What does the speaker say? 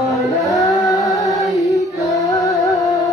Alaika.